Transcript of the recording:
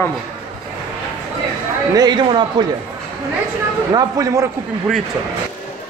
Ne, idemo napolje. Neću napolje. Napolje, moram kupim burrito.